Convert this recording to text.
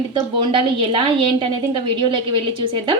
తో బోండాలు ఎలా ఏంటనేది ఇంకా వీడియోలోకి వెళ్ళి చూసేద్దాం.